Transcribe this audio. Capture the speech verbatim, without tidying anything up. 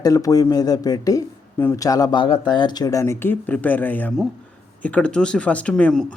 కట్టెల పొయ్యి మీద పెట్టి మేము చాలా బాగా తయారు చేయడానికి ప్రిపేర్ అయ్యాము. ఇక్కడ చూసి ఫస్ట్ మేము.